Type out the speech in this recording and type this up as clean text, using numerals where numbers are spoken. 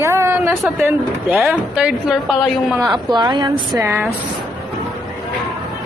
Yan, nasa third floor pala yung mga appliances.